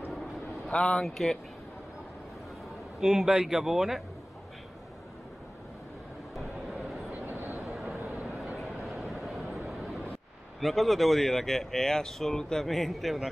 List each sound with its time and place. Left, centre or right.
0.7 s a man's voice: centre
3.0 s speech: centre
7.1 s a sound: right
8.5 s vehicle: centre
10.6 s speech: centre